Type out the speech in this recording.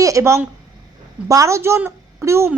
এবং 12 জন ক্রিউ।